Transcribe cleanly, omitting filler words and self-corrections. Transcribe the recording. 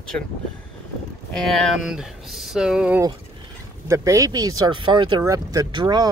And so the babies are farther up the draw.